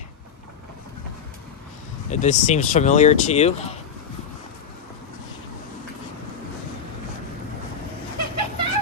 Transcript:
If this seems familiar to you.